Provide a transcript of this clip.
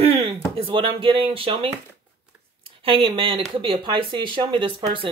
is what I'm getting. Show me. Hanging Man, it could be a Pisces. Show me this person.